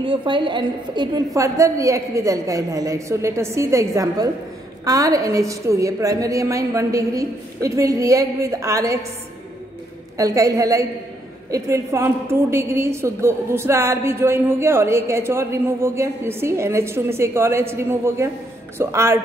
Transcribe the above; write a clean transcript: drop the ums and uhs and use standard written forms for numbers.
Nucleophile and it will further react with alkyl halide. So let us see the example. RNH2, ये primary amine 1 degree, it will react with RX alkyl halide, it will form 2 degree. So दूसरा R भी join हो गया और एक H और remove हो गया। You see NH2 में से एक और H remove हो गया। So R.